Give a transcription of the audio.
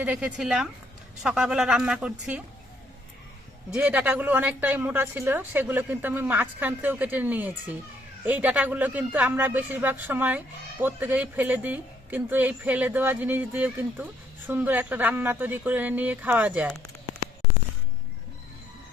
রেখেছিলাম, সকালবেলা রান্না করছি। যে ডাটাগুলো অনেকটাই মোটা ছিল সেগুলো কিন্তু আমি মাঝখান থেকেও কেটে নিয়েছি। এই ডাটাগুলো কিন্তু আমরা বেশিরভাগ সময় প্রত্যেকেই ফেলে দিই, কিন্তু এই ফেলে দেওয়া জিনিস দিয়েও কিন্তু সুন্দর একটা রান্না তৈরি করে নিয়ে খাওয়া যায়।